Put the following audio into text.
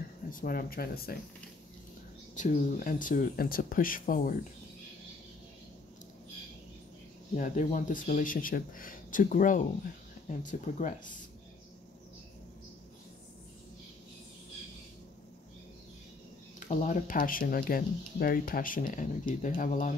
Is what I'm trying to say. To push forward. Yeah, they want this relationship to grow and to progress. A lot of passion, again, very passionate energy. They have a lot of